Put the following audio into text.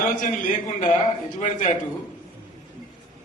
ఆలోచన లేకుండా ఎటు పడితే అటు.